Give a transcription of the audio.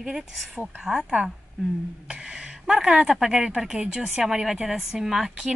Mi vedete sfocata? Marco è andato a pagare il parcheggio, siamo arrivati adesso in macchina.